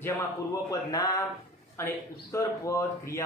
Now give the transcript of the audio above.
જેમાં પૂર્વપદ નામ અને ઉત્તરપદ ક્રિયા.